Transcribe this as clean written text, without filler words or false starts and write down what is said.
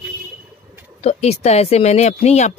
तो इस तरह से मैंने अपनी यहाँ।